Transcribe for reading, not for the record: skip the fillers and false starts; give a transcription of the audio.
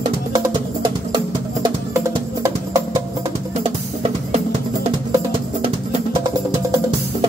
(no speech)